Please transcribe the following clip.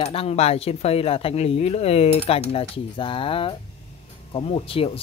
Đã đăng bài trên Face là thanh lý cành là chỉ giá có 1,5 triệu.